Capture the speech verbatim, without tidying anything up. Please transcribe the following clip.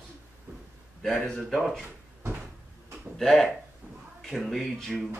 That is adultery. That can lead you.